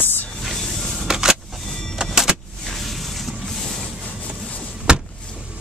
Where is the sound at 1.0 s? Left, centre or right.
Centre.